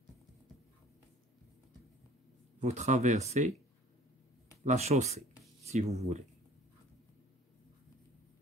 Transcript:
Vous traversez la chaussée, si vous voulez.